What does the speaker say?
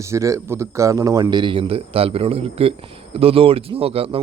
തൃശ്ശൂർ പുതുക്കാടാണ് വണ്ടി ഇരിക്കുന്നത്. താല്പര്യമുള്ളവർക്ക് ഇതൊന്ന് ഓടിച്ച് നോക്കാം.